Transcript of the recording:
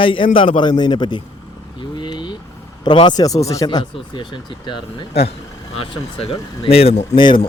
എന്താണ് പറയുന്നത് ഇതിനെപ്പറ്റി? UAE പ്രവാസി അസോസിയേഷൻ ചിറ്റാറിന് ആശംസകൾ നേരുന്നു.